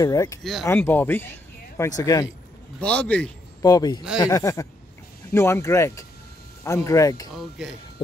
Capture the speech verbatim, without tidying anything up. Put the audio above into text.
Rick. Yeah. And Bobby. Thanks again. Bobby. Bobby. Nice. No, I'm Greg. I'm oh, Greg. Okay.